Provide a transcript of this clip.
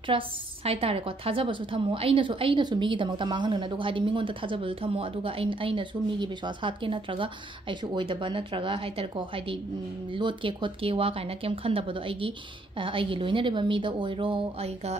ꯇ꯭ꯔꯁ ꯍꯥꯏꯇꯥꯔꯦꯀꯣ, ꯊꯥꯖꯕꯁꯨ ꯊꯝꯃꯣ꯫ ꯑꯩꯅꯁꯨ ꯃꯤꯒꯤꯗꯃꯛꯇ ꯃꯥꯡꯍꯟꯒꯅꯨ, ꯑꯗꯨꯒ ꯍꯥꯏꯗꯤ ꯃꯤꯉꯣꯟꯗ ꯊꯥꯖꯕꯁꯨ ꯊꯝꯃꯣ, ꯑꯗꯨꯒ ꯑꯩꯅꯁꯨ ꯃꯤꯒꯤ ꯕꯤꯁ꯭ꯋꯥꯁ ꯍꯥꯠꯀꯦ ꯅꯠꯇ꯭ꯔꯒ ꯑꯩꯁꯨ ꯑꯣꯏꯗꯕ ꯅꯠꯇ꯭ꯔꯒ ꯍꯥꯏꯇꯥꯔꯦꯀꯣ, ꯍꯥꯏꯗꯤ ꯂꯣꯠꯀꯦ ꯈꯣꯠꯀꯦ ꯋꯥ ꯀꯥꯏꯅ ꯀꯩꯝ ꯈꯟꯗꯕꯗꯣ, ꯑꯩꯒꯤ ꯂꯣꯏꯅꯔꯤꯕ ꯃꯤꯗ ꯑꯣꯏꯔꯣ, ꯑꯩꯒ।